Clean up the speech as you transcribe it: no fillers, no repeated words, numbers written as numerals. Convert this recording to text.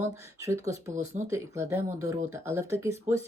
Швидко сполоснути і кладемо до рота, але в такий спосіб.